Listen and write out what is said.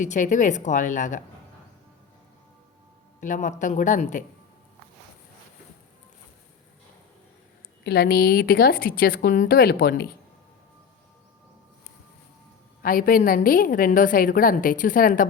Stitch అయితే వేసుకోవాలి ఇలాగా. ఇలా మొత్తం కూడా అంతే. ఇలా నీట్గా స్టిచ్ చేసుకుంటూ వెళ్ళిపోండి. అయిపోయిందండి. రెండో సైడ్ కూడా అంతే. చూసారు ఎంత